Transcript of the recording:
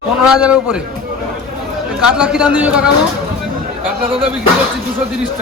15,000-এর উপরে। কাতলা কি দাম দিয়েছো কাকাবু? কাতলা দাদা বিক্রি করছি 230।